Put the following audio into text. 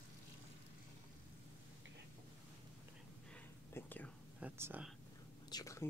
Okay. Thank you. That's much cleaner.